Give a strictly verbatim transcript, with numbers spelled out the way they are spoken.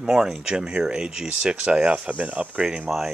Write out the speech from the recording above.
Good morning, Jim here, A G six I F. I've been upgrading my